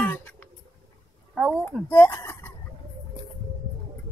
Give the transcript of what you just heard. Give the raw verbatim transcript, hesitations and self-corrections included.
Au.